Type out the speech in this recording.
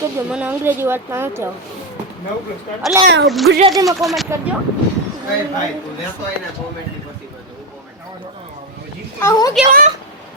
કરજો, મને અંગ્રેજી વાંચતા નથી આવડતું. એટલે ગુજરાતીમાં કોમેન્ટ કરજો. એ ભાઈ, તું લેતો આઈને કોમેન્ટ પછી હું કોમેન્ટ. આ હું કેવા?